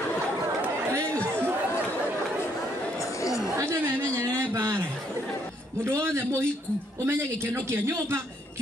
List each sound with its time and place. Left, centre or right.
3.2 s chatter: left
3.5 s chatter: right
3.8 s a sound: right
5.9 s a man's voice: right